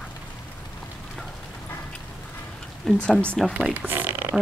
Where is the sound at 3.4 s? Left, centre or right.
Centre.